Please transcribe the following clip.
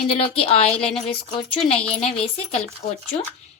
ఇందులోకి ఆయిల్ అయినా వేసుకోవచ్చు, నెయ్యి అయినా వేసి కలుపుకోవచ్చు.